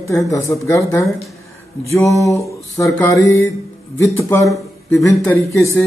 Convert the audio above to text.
हैं, दहशतगर्द हैं, जो सरकारी वित्त पर विभिन्न तरीके से।